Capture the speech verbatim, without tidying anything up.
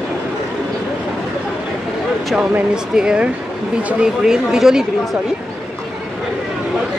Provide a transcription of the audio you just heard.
Chow mein is there, Bijli Grill, Bijoli Grill, sorry.